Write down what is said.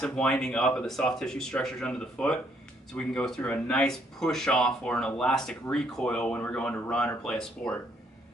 Winding up of the soft tissue structures under the foot, so we can go through a nice push off or an elastic recoil when we're going to run or play a sport.